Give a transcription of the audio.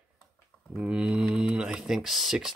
I think 6